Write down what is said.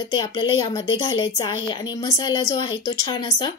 ते आपल्याला यामध्ये घालायचं आहे आणि मसाला जो आहे तो छान असा.